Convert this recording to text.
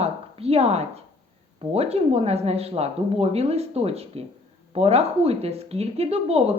Так, 5. Потім вона знайшла дубові листочки. Порахуйте, скільки дубових.